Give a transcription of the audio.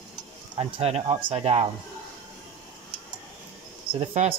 and turn it upside down. So the first